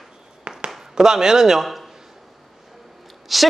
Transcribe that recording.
그 다음 얘는요.